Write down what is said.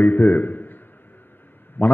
வைத்து.